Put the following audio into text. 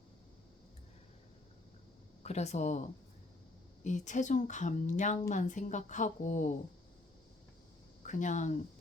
그래서 이 체중 감량만 생각하고 그냥.